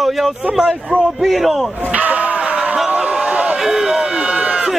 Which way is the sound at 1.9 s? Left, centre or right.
Right.